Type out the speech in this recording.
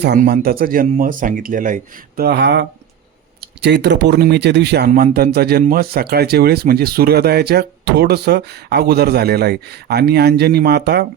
हनुमंताचा जन्म सांगितलेला आहे. तर हा चैत्र पौर्णिमेच्या दिवशी हनुमंतांचा जन्म सकाळच्या वेळेस म्हणजे सूर्योदयाच्या थोडंसं अगोदर झालेला आहे. आणि अंजनी माता.